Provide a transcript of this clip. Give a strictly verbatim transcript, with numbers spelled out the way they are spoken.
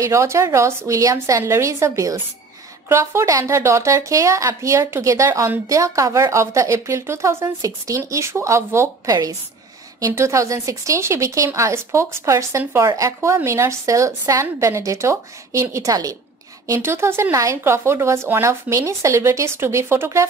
Roger Ross Williams and Larissa Bills. Crawford and her daughter Kaya appeared together on the cover of the April two thousand sixteen issue of Vogue Paris. In two thousand sixteen, she became a spokesperson for Acqua Minerale San Benedetto in Italy. In two thousand nine, Crawford was one of many celebrities to be photographed.